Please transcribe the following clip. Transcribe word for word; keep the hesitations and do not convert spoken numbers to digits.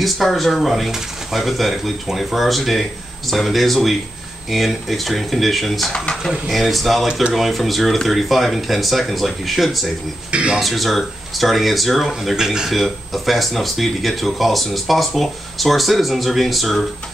These cars are running hypothetically twenty-four hours a day, seven days a week, in extreme conditions. And it's not like they're going from zero to thirty-five in ten seconds like you should safely. The officers are starting at zero and they're getting to a fast enough speed to get to a call as soon as possible. So our citizens are being served.